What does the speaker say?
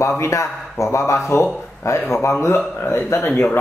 Bao Vina, vỏ bao ba số, đấy, vỏ bao ngựa, đấy, rất là nhiều.